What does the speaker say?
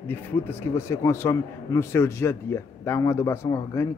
De frutas que você consome no seu dia a dia. Dá uma adubação orgânica.